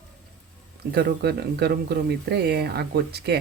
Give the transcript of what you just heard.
ಗರುಮ್ ಗರುಮ್ ಇದ್ದರೆ ಆ ಗೊಜ್ಜಿಗೆ.